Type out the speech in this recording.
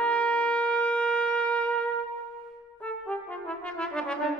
(no speech)